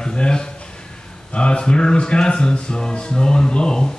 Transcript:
After that, it's winter in Wisconsin, so snow and blow.